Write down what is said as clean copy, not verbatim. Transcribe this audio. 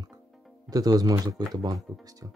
Вот это, возможно, какой-то банк выпустил.